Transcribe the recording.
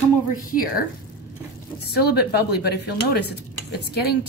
Come over here. It's still a bit bubbly, but if you'll notice, it's getting